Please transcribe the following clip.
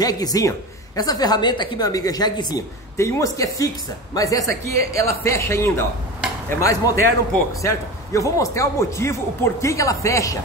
Jeguezinho. Essa ferramenta aqui, meu amigo, é jeguezinho. Tem umas que é fixa, mas essa aqui ela fecha ainda, ó. É mais moderna um pouco, certo? E eu vou mostrar o motivo, o porquê que ela fecha.